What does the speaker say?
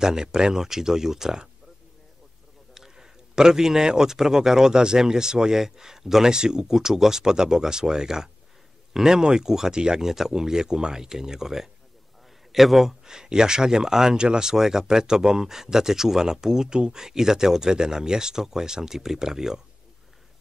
Da ne prenoći do jutra. Prvine od prvoga roda zemlje svoje donesi u kuću Gospoda Boga svojega. Nemoj kuhati jagnjeta u mlijeku majke njegove. Evo, ja šaljem anđela svojega pred tobom da te čuva na putu i da te odvede na mjesto koje sam ti pripravio.